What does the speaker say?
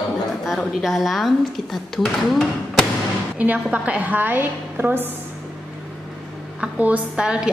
Kita taruh di dalam, kita tutup. Ini aku pakai high, terus aku setel di